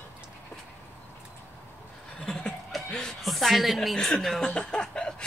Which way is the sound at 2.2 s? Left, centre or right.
Centre.